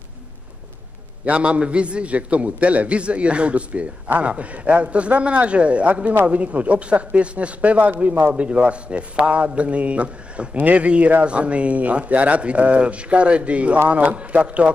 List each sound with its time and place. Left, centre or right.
1.2 s a man's voice: right